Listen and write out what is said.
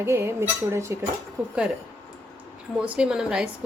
అలాగే మీరు చూడొచ్చు ఇక్కడ కుక్కర్. మోస్ట్లీ మనం రైస్